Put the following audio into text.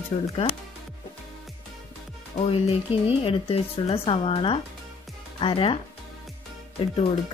കൊടുക്കുക. ഓയിലിലേക്ക് ഇനി എടുത്തു വെച്ചിട്ടുള്ള സവാള അര ഇട്ട് കൊടുക്കുക.